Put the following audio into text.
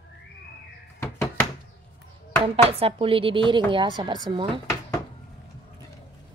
Tempat sapu lidi biring ya sahabat semua.